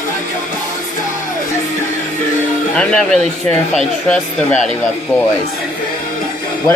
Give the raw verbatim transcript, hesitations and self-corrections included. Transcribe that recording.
I'm not really sure if I trust the Rowdyruff Boys. What